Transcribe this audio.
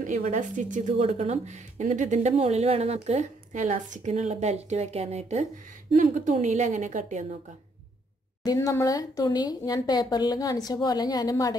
ഇവിടെ സ്റ്റിച്ച് ചെയ്ത് കൊടുക്കണം. എന്നിട്ട് ഇതിന്റെ മുകളിൽ വേണം നമുക്ക് എലാസ്റ്റിക്കിനുള്ള ബെൽറ്റ് വെക്കാനായിട്ട്. നമുക്ക് തുണിയിൽ എങ്ങനെ കട്ട് ചെയ്യാൻ നോക്കാം. ആദ്യം നമ്മൾ തുണി ഞാൻ പേപ്പറിൽ കാണിച്ച പോലെ ഞാൻ മടക്കി.